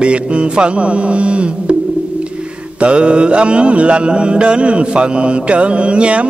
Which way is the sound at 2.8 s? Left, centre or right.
Right.